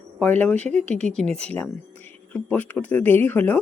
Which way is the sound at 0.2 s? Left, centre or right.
Centre.